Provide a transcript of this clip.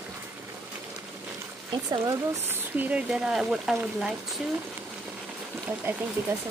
It's a little sweeter than I would like to, but I think because